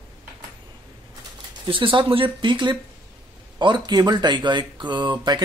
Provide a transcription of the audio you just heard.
इसके साथ मुझे पी क्लिप और केबल टाई का एक पैकेज।